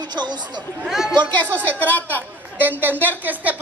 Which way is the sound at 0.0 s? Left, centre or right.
Right.